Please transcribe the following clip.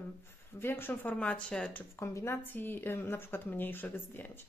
w większym formacie, czy w kombinacji na przykład mniejszych zdjęć.